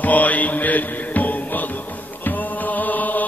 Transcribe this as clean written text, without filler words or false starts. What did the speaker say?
Hainleri kovmalı.